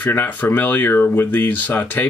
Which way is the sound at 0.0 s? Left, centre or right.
Left.